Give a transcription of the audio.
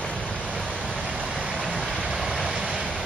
(no speech)